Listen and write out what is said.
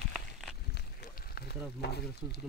हर तरफ मार सुन।